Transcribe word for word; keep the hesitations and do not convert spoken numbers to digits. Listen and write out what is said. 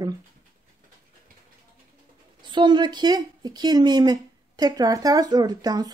Sonraki iki ilmeğimi tekrar ters ördükten